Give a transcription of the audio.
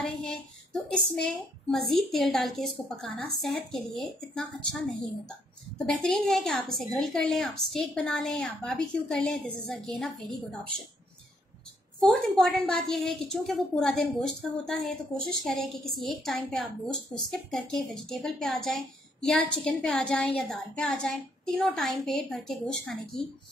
रहे हैं तो इसमें मज़ीद तेल डाल के इसको पकाना सेहत के लिए इतना अच्छा नहीं होता। तो बेहतरीन है कि आप इसे ग्रिल कर लें, आप स्टेक बना लें, आप बारबेक्यू कर लें। This is again a very good option. Fourth important बात यह है कि चूंकि वो पूरा दिन गोश्त का होता है तो कोशिश करें कि किसी एक टाइम पे आप गोश्त को स्किप करके वेजिटेबल पे आ जाएं या चिकन पे आ जाएं या दाल पे आ जाएं। तीनों टाइम पेट भर के गोश्त खाने की।